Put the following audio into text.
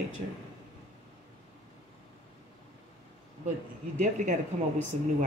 Nature. But you definitely got to come up with some new